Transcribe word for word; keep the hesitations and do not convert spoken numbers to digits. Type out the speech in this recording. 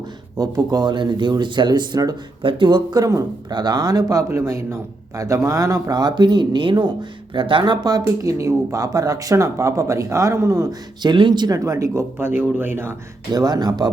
ఒప్పుకోవాలని దేవుడు సెలవిస్తున్నాడు. ప్రతి ఒక్కరము ప్రధాన పాపులమై ఉన్నాం. ప్రధాన పాపిని నేను, ప్రధాన పాపికి నీవు పాప రక్షణ, పాప పరిహారమును చెల్లించినటువంటి గొప్ప దేవుడు అయినా దేవా, నా పాప.